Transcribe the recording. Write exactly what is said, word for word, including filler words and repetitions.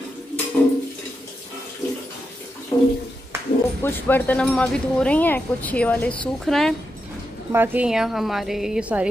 तो कुछ बर्तन अम्मा भी धो रही हैं, कुछ ये वाले सूख रहे हैं, बाकी यहाँ हमारे ये सारे।